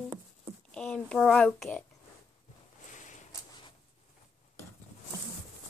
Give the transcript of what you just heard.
And broke it.